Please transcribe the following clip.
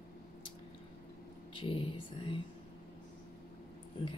Jeez, eh? Okay.